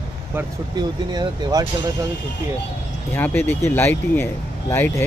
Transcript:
पर छुट्टी होती नहीं है, त्यौहार चल रहा है तो छुट्टी है। यहाँ पे देखिए लाइटिंग है, लाइट है।